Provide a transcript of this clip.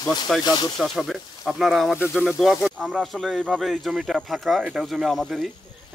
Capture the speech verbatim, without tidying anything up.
বস্তায় গাজর চাষ হবে। আপনারা আমাদের জন্য দোয়া করুন। আমরা আসলে এইভাবে এই জমিটা ফাঁকা, এটাও জমি আমাদেরই।